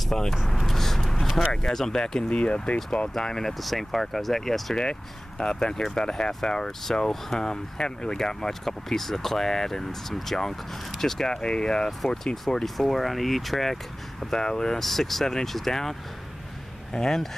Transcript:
Fine. Alright guys, I'm back in the baseball diamond at the same park I was at yesterday. Been here about a half hour or so. Haven't really got much, a couple pieces of clad and some junk. Just got a 1444 on the E-track, about 6-7 inches down. And